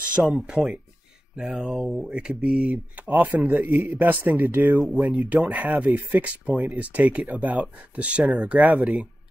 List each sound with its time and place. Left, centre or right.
0.2 s speech: centre
1.6 s speech: centre
3.0 s a man's voice: right
4.7 s speech: centre
5.4 s speech: centre